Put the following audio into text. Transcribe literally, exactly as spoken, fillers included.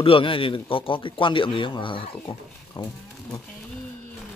Đường này thì có có cái quan niệm gì không? Có, có, không? Cái.